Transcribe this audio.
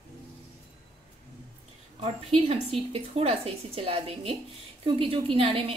और फिर हम सीट पे थोड़ा सा इसे चला देंगे, क्योंकि जो किनारे में